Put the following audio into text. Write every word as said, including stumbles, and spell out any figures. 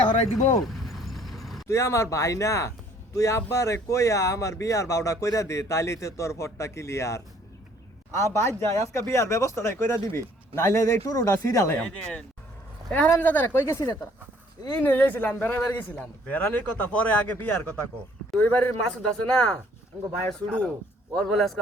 হরাই দিব। তুই আমার ভাই না, তুই আব্বারে কইয়া আমার বিয়ার বাউডা কইরা দে, তাইলে তো তোর ফটটা ক্লিয়ার। আ ভাই যাই, আজকে বিয়ার ব্যবস্থাটা কইরা দিবি, নাইলে এই টুরুটা সিরালাম। এ হারামজাদারা কই গেছিলে তোরা? এই নিয়ে গেছিলাম, বেড়া বেড়া গেছিলাম। বেড়ানির কথা পরে, আগে বিয়ার কথা কো। ওই বাড়ির মাসুদ আছে না, আমাকে ভাইয়ের সুডু, ওর বলে আজকে।